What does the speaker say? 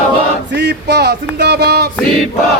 സീപ്പ സിന്ദാബാദ്.